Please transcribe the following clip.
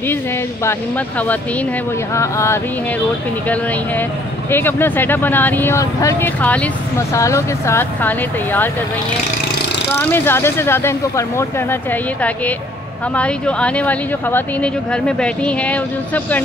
Ladies हैं, बाहिम्मत ख़वातीन हैं, वो यहाँ आ रही हैं, रोड पे निकल रही हैं, एक अपना सेटअप बना रही हैं और घर के खालिस मसालों के साथ खाने तैयार कर रही हैं। तो हमें ज़्यादा से ज़्यादा इनको प्रमोट करना चाहिए ताकि हमारी जो आने वाली जो ख़वातीन हैं जो घर में बैठी हैं, जो सब करना।